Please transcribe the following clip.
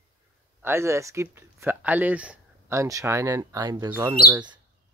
Also es gibt für alles anscheinend ein besonderes.